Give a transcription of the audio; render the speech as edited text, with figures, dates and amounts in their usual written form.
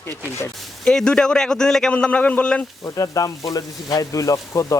এই তিনটা। এই দুইটা করে একত্রে নিলে কেমন দাম রাখবেন বললেন? ওটার দাম বলে দিছি ভাই 2,10,000।